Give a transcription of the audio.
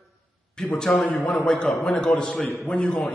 People telling you when to wake up, when to go to sleep, when you're going to